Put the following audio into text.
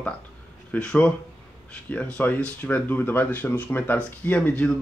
Fechou? Acho que é só isso. Se tiver dúvida, vai deixando nos comentários que à medida.